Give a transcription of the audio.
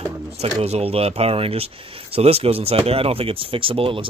It's like those old Power Rangers. So this goes inside there. I don't think it's fixable. It looks